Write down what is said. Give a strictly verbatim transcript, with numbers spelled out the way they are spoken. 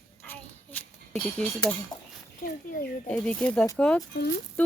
এদিকে কি হয়েছে দেখো, এদিকে দেখো।